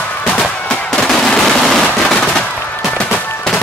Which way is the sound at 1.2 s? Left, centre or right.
Centre.